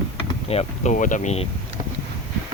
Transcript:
เนี่ยครับตู้ก็จะมี